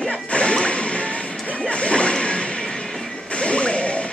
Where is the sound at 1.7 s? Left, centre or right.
Left.